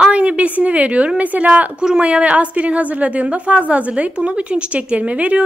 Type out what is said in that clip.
Aynı besini veriyorum. Mesela kuru maya ve aspirin hazırladığımda fazla hazırlayıp bunu bütün çiçeklerime veriyorum.